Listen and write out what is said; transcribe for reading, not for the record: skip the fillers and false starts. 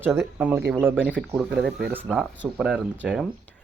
நம்மளுக்கு இவ்வளோ பெனிஃபிட் கொடுக்குறதே பெருசு தான். சூப்பராக இருந்துச்சு.